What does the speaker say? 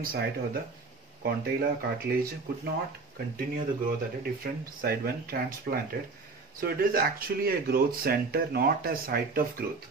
Site or the condylar cartilage could not continue the growth at a different site when transplanted. So it is actually a growth center, not a site of growth.